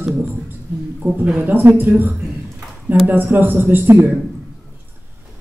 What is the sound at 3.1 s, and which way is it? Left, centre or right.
Speech, right.